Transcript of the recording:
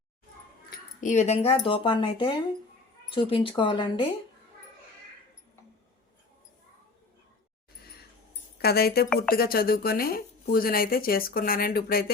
ఈ విధంగా ధూపాన్ని అయితే చూపించుకోవాలండి. కథ అయితే పూర్తిగా చదువుకొని పూజనైతే చేసుకున్నానండి. ఇప్పుడైతే.